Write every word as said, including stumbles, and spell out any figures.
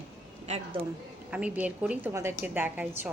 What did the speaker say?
একদম আমি বের করি, তোমাদেরকে দেখাই। চল।